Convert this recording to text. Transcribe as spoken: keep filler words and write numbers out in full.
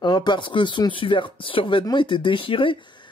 Hein, parce que son survêtement était déchiré.